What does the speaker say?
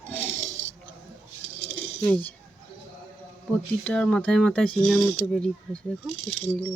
এই যে প্রতিটার মাথায় মাথায় শিঙের মতো বেরিয়ে পড়েছে, দেখুন কি সুন্দর।